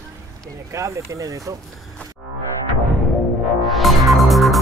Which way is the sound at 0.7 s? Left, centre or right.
Right.